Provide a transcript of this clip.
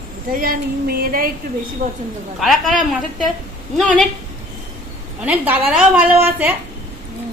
এটা জানি মেয়েরাই একটু বেশি পছন্দ করে। কারা কারা মাছের তেল না, অনেক অনেক দাদারাও ভালোবাসে।